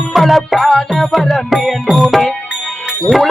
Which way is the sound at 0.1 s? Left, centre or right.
Centre.